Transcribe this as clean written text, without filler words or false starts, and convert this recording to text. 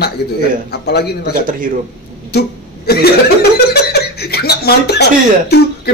Gitu kan. Apalagi ini tidak terhirup. Tuh. Kena mata. Iya. Tuh.